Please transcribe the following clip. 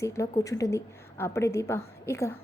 సీట్లో కూర్చుంటుంది. అప్పుడే దీప ఇక.